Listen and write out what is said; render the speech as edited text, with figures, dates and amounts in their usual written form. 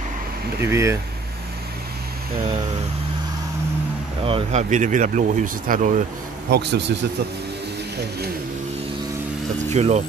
Bredvid, ja, här vid det blå huset här då, Hagströmshuset. Så att det är kul att.